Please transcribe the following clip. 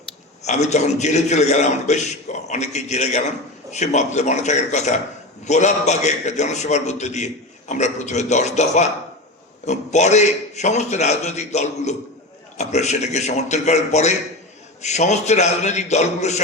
আমি তখন জেলে চলে গেলাম, বেশ অনেকেই জেলে গেলাম, সে আপনাদের মনে থাকার কথা। গোলাপবাগে একটা জনসভার মধ্যে দিয়ে আমরা প্রথমে 10 দফা এবং পরে সমস্ত রাজনৈতিক দলগুলো আপনারা সেটাকে সমর্থন করার পরে সমস্ত রাজনৈতিক দলগুলোর।